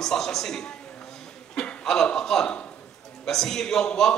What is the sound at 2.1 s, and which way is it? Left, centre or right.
A man's voice, centre.